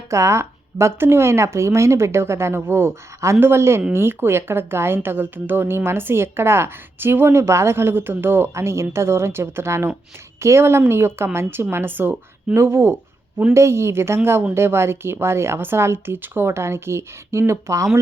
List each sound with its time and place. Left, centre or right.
0.1 s speech: right